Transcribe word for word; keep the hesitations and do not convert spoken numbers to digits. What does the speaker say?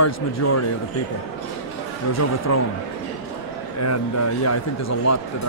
Majority of the people. It was overthrown. And uh, yeah, I think there's a lot that